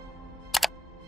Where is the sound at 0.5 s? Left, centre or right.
Centre.